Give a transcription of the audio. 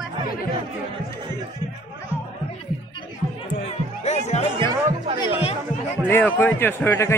ᱞᱟᱹᱭ ᱚᱠᱚᱭ ᱪᱚ 100 ᱴᱟᱠᱟ᱾